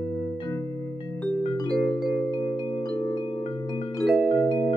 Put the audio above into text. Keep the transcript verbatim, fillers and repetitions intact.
(no speech)